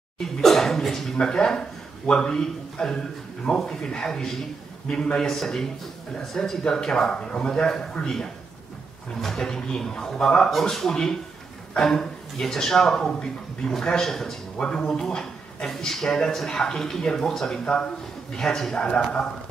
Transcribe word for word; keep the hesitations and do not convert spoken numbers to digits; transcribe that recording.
بالأهمية بالمكان وبالموقف الحرج، مما يستدعي الأساتذة الكرام من عمداء الكلية، من أكاديميين، من خبراء ومسؤولين، أن يتشاركوا بمكاشفة وبوضوح الإشكالات الحقيقية المرتبطة بهذه العلاقة.